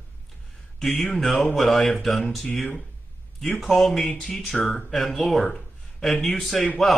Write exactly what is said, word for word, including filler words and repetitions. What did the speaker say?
Do you know what I have done to you? You call me teacher and Lord, and you say well.